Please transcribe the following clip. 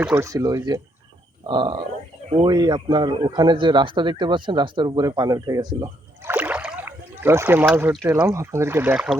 করছিল। ওই যে ওই আপনার ওখানে যে রাস্তা দেখতে পাচ্ছেন, রাস্তার উপরে পানি উঠে গেছিল। তো আজকে মাছ ধরতে এলাম, আপনাদেরকে দেখাবো।